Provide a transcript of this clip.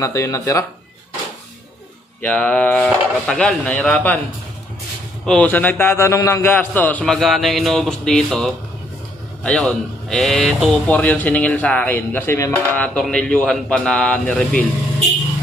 Na ito yung natira. Kaya katagal, nahirapan. Oh, sa nagtatanong ng gastos, magkano yung inubos dito? Ayun, eh 2.4 yung siningil sa akin kasi may mga tornilyuhan pa na ni-rebuild.